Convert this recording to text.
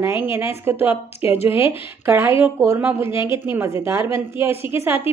बनाएंगे ना इसको तो आप जो है कढ़ाई और कोरमा भूल जाएंगे, इतनी मज़ेदार बनती है। और इसी के साथ ही।